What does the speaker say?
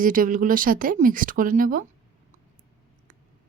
ভেজিটেবলগুলোর সাথে মিক্সড করে নেব।